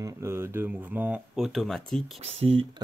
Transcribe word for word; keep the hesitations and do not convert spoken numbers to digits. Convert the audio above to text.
euh, de mouvement automatique. Si